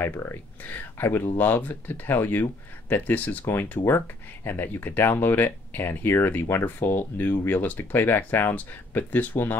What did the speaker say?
Library. I would love to tell you that this is going to work and that you could download it and hear the wonderful new realistic playback sounds, but this will not.